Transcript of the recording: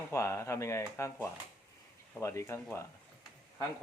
ขวาทำยังไงข้างขวา สวัสดีข้างขวา ข้าง